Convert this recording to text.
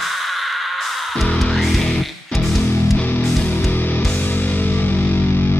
(no speech)